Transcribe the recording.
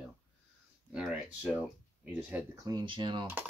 All right, so we just had the clean channel.